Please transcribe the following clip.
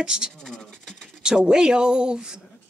12.